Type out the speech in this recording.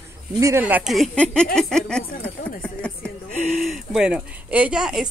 Mírenla aquí. Esa hermosa ratona estoy haciendo hoy. Bueno, ella es.